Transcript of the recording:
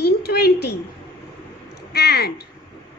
20 and.